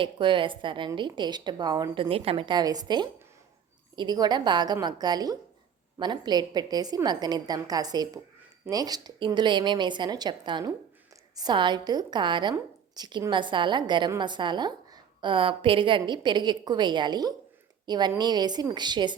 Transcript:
ఎక్కువ వేస్తారండి, టేస్ట్ బాగుంటుంది టమాటా వేస్తే. ఇది కూడా బాగా మగ్గాలి. మనం ప్లేట్ పెట్టేసి మగ్గనిద్దాం కాసేపు. నెక్స్ట్ ఇందులో ఏమేమి వేసానో చెప్తాను. సాల్ట్, కారం, చికెన్ మసాలా, గరం మసాలా, పెరుగండి, పెరుగు ఎక్కువ వేయాలి. ఇవన్నీ వేసి మిక్స్ చేసి.